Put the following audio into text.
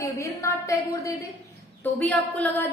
देवेंद्र नाथ टैगोर दे दे तो भी आपको लगा।